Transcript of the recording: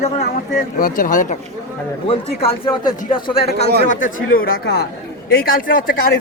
বাচ্চার 1000 টাকা। বলছি কালচে বাচ্চা জিরার সাথে একটা কালচে বাচ্চা ছিল রাখা, এই কালচে বাচ্চা কার?